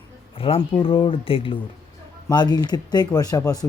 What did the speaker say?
Rampur road, Deglur. मागील कित्येक वर्षापासून.